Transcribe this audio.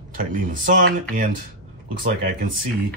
Tightening this on, and looks like I can see